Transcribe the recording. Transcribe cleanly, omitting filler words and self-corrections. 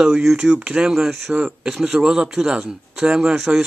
Hello YouTube, today I'm going to show, it's Mr. Roseup 2000. Today I'm going to show you